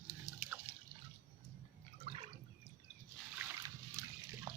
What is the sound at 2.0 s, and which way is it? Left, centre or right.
Water, right.